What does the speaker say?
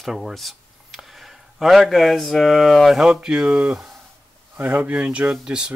Afterwards. Alright guys, I hope you enjoyed this.